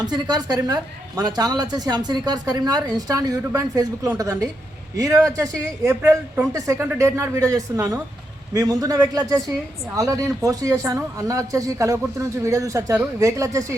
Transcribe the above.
Hamsini cars Karimnagar. మన channel వచ్చేసి Hamsini cars Karimnagar Insta and YouTube and ఫేస్బుక్లో ఉంటుందండి. ఈ రోజు వచ్చేసి April 22 date నాడు వీడియో చేస్తున్నాను. మీ ముందున్న వెహికల్ వచ్చేసి ఆల్రెడీ నేను పోస్ట్ చేశాను. అన్న వచ్చేసి కల్వకుర్తి నుంచి వీడియో చూసి వచ్చారు. వెహికల్ వచ్చేసి.